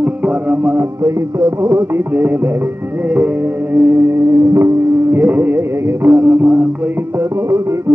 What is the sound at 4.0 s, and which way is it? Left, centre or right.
Music, right.